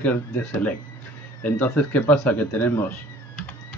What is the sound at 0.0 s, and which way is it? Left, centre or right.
Speech, left.